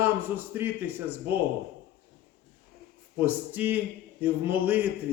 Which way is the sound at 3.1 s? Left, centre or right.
Centre.